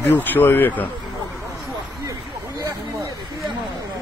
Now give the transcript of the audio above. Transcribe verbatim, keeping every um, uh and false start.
Убил человека.